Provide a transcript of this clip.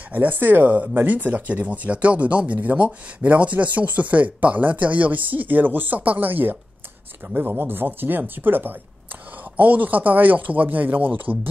Elle est assez maligne, c'est-à-dire qu'il y a des ventilateurs dedans, bien évidemment, mais la ventilation se fait par l'intérieur ici et elle ressort par l'arrière, ce qui permet vraiment de ventiler un petit peu l'appareil. En haut de notre appareil, on retrouvera bien évidemment notre